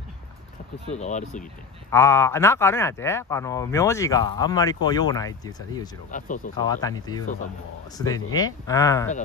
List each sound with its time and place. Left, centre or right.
0.8 s speech: left
1.9 s speech: centre
6.1 s speech: left
6.5 s speech: centre